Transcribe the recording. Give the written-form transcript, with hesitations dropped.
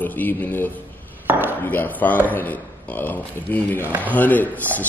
Even if you got 500, if you even got 100